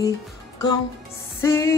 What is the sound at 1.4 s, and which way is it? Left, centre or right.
Speech, centre.